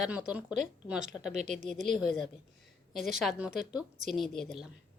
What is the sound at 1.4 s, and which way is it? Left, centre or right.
Speech, right.